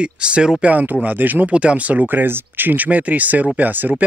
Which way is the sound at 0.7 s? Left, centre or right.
Right.